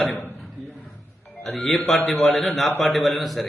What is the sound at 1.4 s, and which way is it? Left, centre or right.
A man's voice, centre.